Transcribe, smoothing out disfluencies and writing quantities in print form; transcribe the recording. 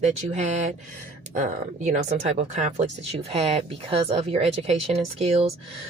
that you had, you know, some type of conflicts that you've had because of your education and skills.